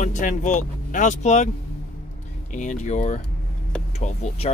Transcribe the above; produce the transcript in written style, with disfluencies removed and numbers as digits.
110 volt house plug and your 12 volt charger.